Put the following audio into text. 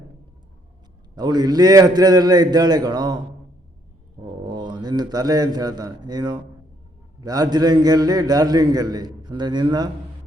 ಅವಳು ಇಲ್ಲೇ ಹತ್ತಿರದಲ್ಲೇ ಇದ್ದಾಳೆ ಕಣೋ. ಓ, ನಿನ್ನ ತಲೆ ಅಂತ ಹೇಳ್ತಾನೆ. ನೀನು ಡಾರ್ಜಿಲಿಂಗಲ್ಲಿ ಡಾರ್ಲಿಂಗಲ್ಲಿ ಅಂದರೆ ನಿನ್ನ.